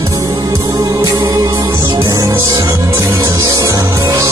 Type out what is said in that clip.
Dance under the stars.